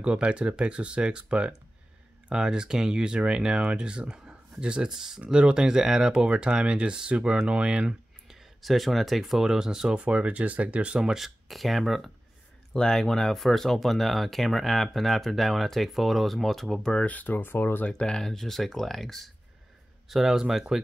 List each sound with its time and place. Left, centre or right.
0.0 s speech: right
8.3 s speech: centre
10.0 s speech: right
11.0 s speech: centre
12.7 s speech: centre
17.0 s speech: left
17.8 s speech: centre